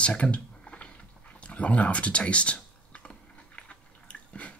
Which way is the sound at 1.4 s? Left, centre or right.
Left.